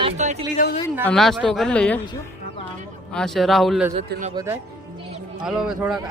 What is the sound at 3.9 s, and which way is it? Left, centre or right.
Speech, right.